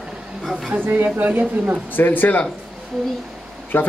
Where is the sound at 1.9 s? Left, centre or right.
Left.